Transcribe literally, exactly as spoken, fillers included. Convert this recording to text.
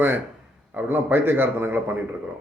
அப்படிலாம் பைத்தியக்காரத்தனங்களை பண்ணிகிட்டு இருக்கிறோம்.